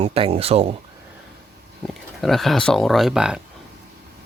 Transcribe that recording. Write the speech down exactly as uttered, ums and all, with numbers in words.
แต่งทรง ราคา สองร้อย บาท